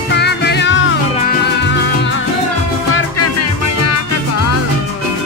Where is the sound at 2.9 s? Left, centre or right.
Left.